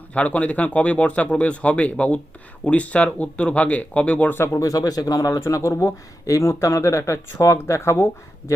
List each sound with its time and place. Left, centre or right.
0.1 s speech: centre
4.4 s speech: left
4.6 s speech: left